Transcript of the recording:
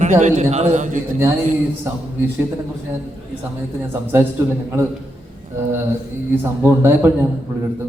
എനിക്കറിയില്ല. ഞാൻ ഈ വിഷയത്തിനെ കുറിച്ച് ഞാൻ ഈ സമയത്ത് ഞാൻ സംസാരിച്ചിട്ടില്ല. ഞങ്ങൾ ഈ സംഭവം ഉണ്ടായപ്പോൾ ഞാൻ പുള്ളിയുടെ അടുത്ത്.